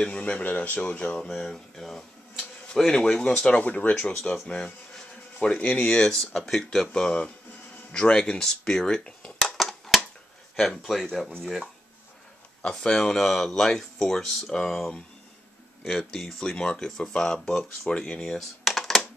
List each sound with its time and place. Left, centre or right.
0.0 s speech: left
0.4 s speech: left; by 3.4 s centre
3.4 s speech: left
4.0 s speech: centre
9.5 s a sound: centre
10.5 s speech: centre
12.6 s speech: centre
18.6 s a sound: centre